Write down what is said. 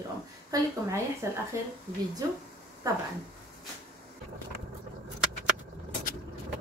خليكم معايا حتى الأخير الفيديو طبعا.